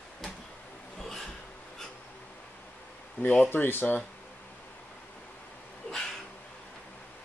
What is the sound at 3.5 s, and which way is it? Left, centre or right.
Speech, left.